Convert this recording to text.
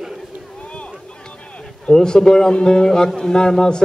Och så börjar de nu att närma sig.